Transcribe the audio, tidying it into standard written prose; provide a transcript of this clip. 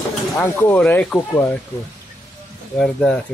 Ancora, ecco qua, ecco. Guardate.